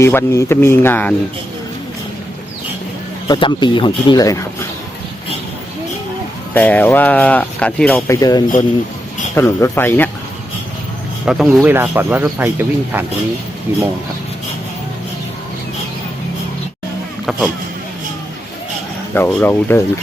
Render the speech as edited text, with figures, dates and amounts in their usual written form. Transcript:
วันนี้จะมีงาน ประจำปีของที่นี่เลยครับ แต่ว่าการที่เราไปเดินบนถนนรถไฟเนี่ย เราต้องรู้เวลาก่อนว่ารถไฟจะวิ่งผ่านตรงนี้กี่โมงครับ ครับผม เราเดิน